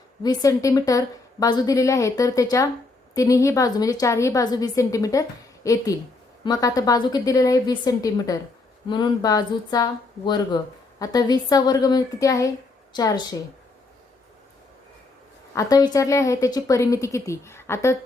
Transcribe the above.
20 centimetre बाजू दिलेली आहे, तर त्याच्या तिन्ही बाजू म्हणजे चारही बाजू 20 सेंटीमीटर येतील. मग आता बाजू किती दिलेली आहे? 20 सेंटीमीटर, म्हणून बाजूचा वर्ग. आता 20चा वर्ग म्हणजे किती आहे? 400. आता विचारले आहे त्याची परिमिती किती. आता.